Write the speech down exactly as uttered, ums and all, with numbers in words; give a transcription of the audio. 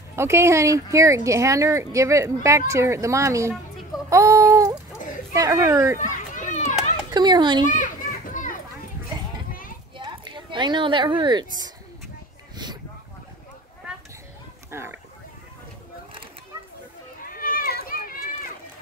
Okay, honey. Here, get, hand her, give it back to her, the mommy. Oh, that hurt. Come here, honey. I know, that hurts. All right.